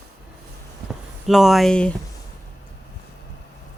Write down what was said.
รอย